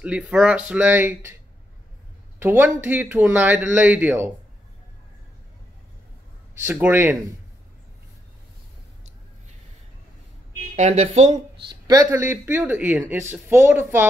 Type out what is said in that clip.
Flashlight, 20 to 9 radio screen. And the phone battery built-in is 4 to 5.